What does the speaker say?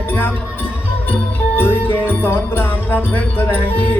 ครับ ลิเกศรรามน้ำเพชรแสดงที่